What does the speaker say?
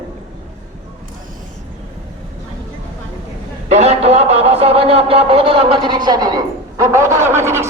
त्यांना ठेवा, बाबासाहेबांनी आपल्या बौद्ध धर्माची दीक्षा दिली. बौद्ध धर्माची दीक्षा.